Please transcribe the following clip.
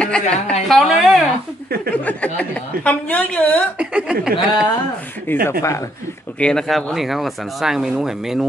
เขานะ ทำเยอะๆ นี่สภาพ โอเคนะครับ วันนี้เขาก็สรรสร้างเมนูแหมเมนู